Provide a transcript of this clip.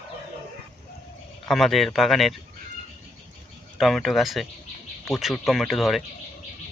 আমাদের বাগানের টমেটো গাছে প্রচুর টমেটো ধরে।